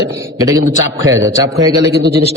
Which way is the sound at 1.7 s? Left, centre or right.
Right.